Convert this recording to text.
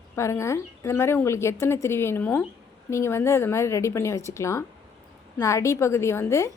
பாருங்கள், இந்த மாதிரி உங்களுக்கு எத்தனை திரி வேணுமோ நீங்கள் வந்து அது மாதிரி ரெடி பண்ணி வச்சுக்கலாம். இந்த அடிப்பகுதியை வந்து.